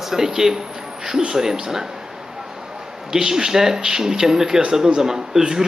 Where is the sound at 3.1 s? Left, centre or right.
Centre.